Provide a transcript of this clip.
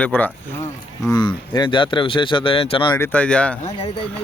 ಪುರ. ಏನು ಜಾತ್ರೆ ವಿಶೇಷತೆ? ಏನು ಚೆನ್ನಾಗಿ ನಡೀತಾ ಇದೆಯಾ? ನಡೀತಾ.